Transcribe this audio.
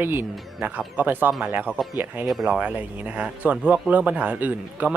ยินนะครับก็ไปซ่อมมาแล้วเขาก็เปลี่ยนให้เรียบร้อยอะไรอย่างนี้นะฮะส่วนพวกเรื่องปัญหาอื่นๆก็ไม